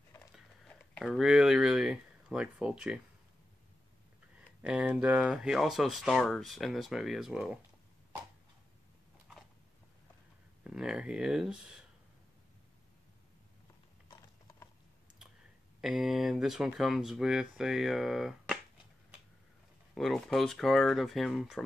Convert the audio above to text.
I really, really like Fulci. And he also stars in this movie as well. And there he is. And this one comes with a little postcard of him from